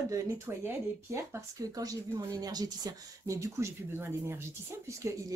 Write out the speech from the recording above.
Nettoyait des pierres parce que quand j'ai vu mon énergéticien, mais du coup j'ai plus besoin d'énergéticien puisqu'il